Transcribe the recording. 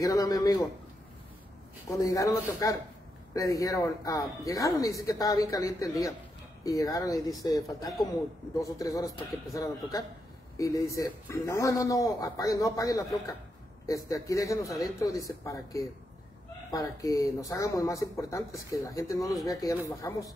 Dijeron a mi amigo, cuando llegaron a tocar, le dijeron, llegaron y dice que estaba bien caliente el día. Y llegaron y dice, faltaban como 2 o 3 horas para que empezaran a tocar. Y le dice, no, no, no, apaguen, no apaguen la troca. Aquí déjenos adentro, dice, para que nos hagamos más importantes, que la gente no nos vea que ya nos bajamos.